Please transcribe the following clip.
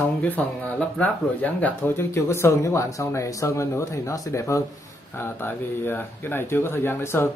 Xong cái phần lắp ráp rồi dán gạch thôi chứ chưa có sơn nhé các bạn. Sau này sơn lên nữa thì nó sẽ đẹp hơn. Tại vì cái này chưa có thời gian để sơn.